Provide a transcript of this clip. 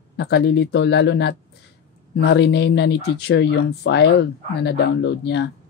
Nakalilito lalo na na-rename na ni teacher yung file na na-download niya.